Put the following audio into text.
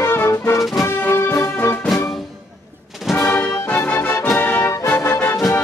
(no speech)